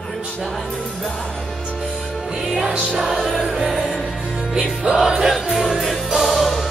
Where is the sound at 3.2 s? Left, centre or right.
Centre.